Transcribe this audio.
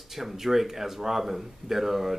Tim Drake as Robin that